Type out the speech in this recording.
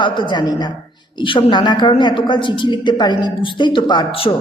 তাও তো জানি না। এইসব নানা কারণে এতকাল চিঠি লিখতে পারিনি, বুঝতেই তো পারছো।